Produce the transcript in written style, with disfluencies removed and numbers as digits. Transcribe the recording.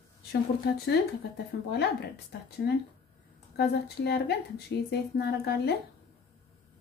ሽንኩርታችንን ከከተፍን በኋላ ብረት ድስታችንን ጋዛችን ላይ አድርገን ትንሽ ዘይት እናደርጋለን።